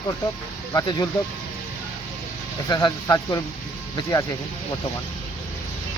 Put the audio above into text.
করতো, গাছে ঝুলতো, এক্সারসাইজ করে বেঁচে আছে এখন বর্তমান।